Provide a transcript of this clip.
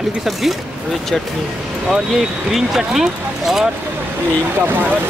आलू की सब्जी, ये चटनी और ये ग्रीन चटनी और ये इनका पानी।